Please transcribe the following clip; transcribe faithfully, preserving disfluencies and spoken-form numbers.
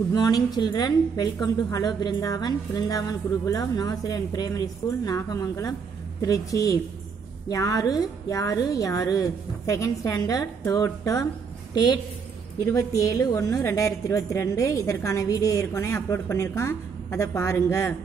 Good morning children, welcome to Hello Brindavan, Brindavan Gurukulam Nursery and Primary School, Nagamangalam, Trichy. யாரு யாரு யாரு second standard third term, date இருபத்தி ஏழு ஒன்று ரெண்டாயிரத்தி இருபத்தி ரெண்டு. இதற்கான வீடியோ ஏற்கனவே அப்லோட் பண்ணியிருக்கோம், அதை பாருங்கள்.